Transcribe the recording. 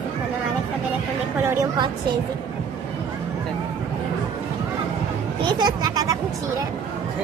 Secondo me lei sta bene con dei colori un po' accesi. Quindi sono stata a casa a cucire.